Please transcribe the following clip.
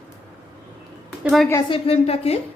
এবার গ্যাসের ফ্লেমটাকে